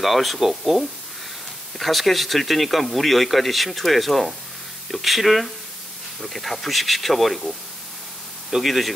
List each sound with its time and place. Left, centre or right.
0.0 s speech: centre